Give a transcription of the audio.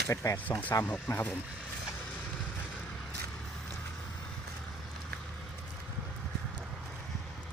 88236 นะครับผม